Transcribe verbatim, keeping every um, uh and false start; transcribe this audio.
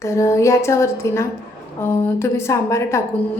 तर याच्यावरती ना तुम्ही सांबार टाकून.